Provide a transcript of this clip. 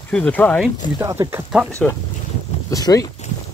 To the train, you don't have to touch the street.